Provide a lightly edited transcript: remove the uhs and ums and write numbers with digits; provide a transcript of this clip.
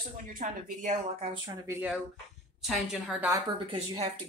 When you're trying to video, like I was trying to video changing her diaper, because you have to